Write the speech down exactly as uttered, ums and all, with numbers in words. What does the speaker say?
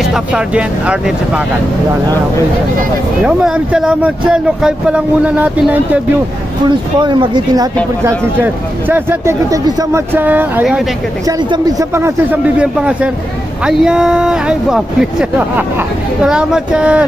Staff Sergeant Arnel Sipakan. Ayan, okay, sir. Ayan, maraming salamat, sir. No, kayo palang una natin na interview. Pulis po, yung magiting natin po si sir. Sir, sir, thank you, thank you so much, sir. Ayan. Thank you, thank you, thank you. Sir, isang bisa pa nga, sir. Isang bibigyan pa nga, sir. Ayan, ay, bawi, sir. Salamat, sir.